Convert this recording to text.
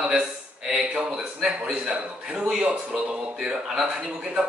です。今日もですね、オリジナルの手ぬぐいを作ろうと思っているあなたに向けた。